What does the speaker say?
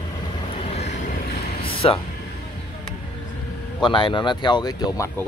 Sợ. Con này nó theo cái kiểu mặt của.